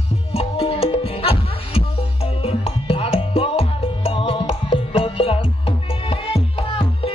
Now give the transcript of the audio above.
Tanpa warna bekas.